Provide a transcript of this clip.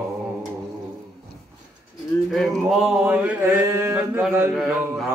E mawi em kan lo.